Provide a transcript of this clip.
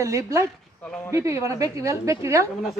Live light BP মানে bacterial.